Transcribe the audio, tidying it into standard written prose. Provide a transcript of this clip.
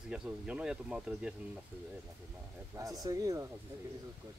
Yo no había tomado 3 días en la semana. Es raro. Así seguido. Así seguido.